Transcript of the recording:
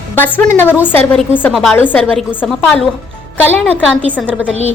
ಬಸವಣ್ಣನವರು ಸರ್ವರಿಗೂ ಸಮಬಾಳು, ಸರ್ವರಿಗೂ ಸಮಪಾಲು ಕಲ್ಯಾಣ ಕ್ರಾಂತಿ ಸಂದರ್ಭದಲ್ಲಿ.